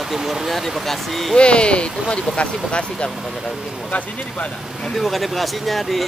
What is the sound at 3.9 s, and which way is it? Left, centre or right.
Speech, left.